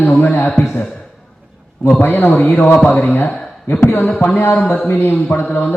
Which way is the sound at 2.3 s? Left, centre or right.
Left.